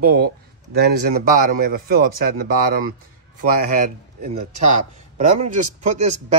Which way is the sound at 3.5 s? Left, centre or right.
Right.